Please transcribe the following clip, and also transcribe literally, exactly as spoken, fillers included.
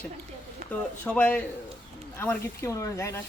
তো সবাই আমার গিফট কি মনে হয় যায় না।